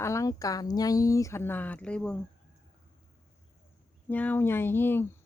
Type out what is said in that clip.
อลังการใหญ่ขนาดเลยเบิ่ง ยาวใหญ่แฮง